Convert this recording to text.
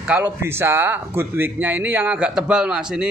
Kalau bisa Goodwick-nya ini yang agak tebal Mas. Ini